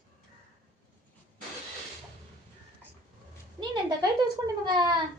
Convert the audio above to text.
ನೀನೆಂತ ಕೈ ತೋರಿಸ್ಕೊಂಡೆ ಮಗ?